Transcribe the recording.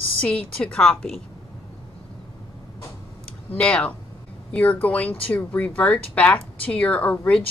C to copy. Now, you're going to revert back to your original.